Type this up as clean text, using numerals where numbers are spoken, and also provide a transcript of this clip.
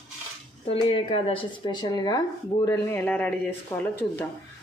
తొలి ఏకాదశి స్పెషల్గా బూరెల్ని ఎలా రెడీ చేసుకోవాలో చూద్దాం.